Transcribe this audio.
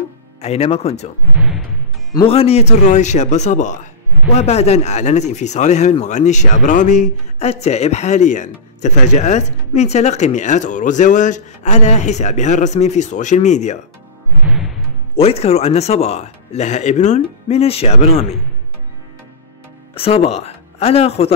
أينما كنتم. مغنية الرأي شابة صباح، وبعد أن أعلنت انفصالها من مغني الشاب رامي التائب حاليا، تفاجأت من تلقي مئات عروض زواج على حسابها الرسمي في السوشيال ميديا. ويذكر أن صباح لها ابن من الشاب رامي. صباح على خطى.